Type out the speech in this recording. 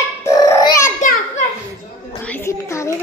Guys ये ताले।